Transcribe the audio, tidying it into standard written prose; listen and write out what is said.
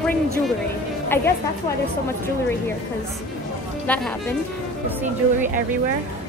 Spring jewelry. I guess that's why there's so much jewelry here, because that happened. You see jewelry everywhere.